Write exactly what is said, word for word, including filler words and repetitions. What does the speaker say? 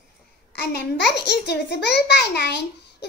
A number is divisible by nine.